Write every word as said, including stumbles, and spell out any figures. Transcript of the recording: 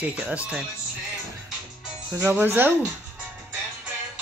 Take it this time. Because I was ill.